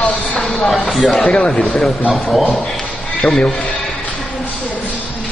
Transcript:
Aqui a Pega lá, vida, pega lá. A avó. É o meu.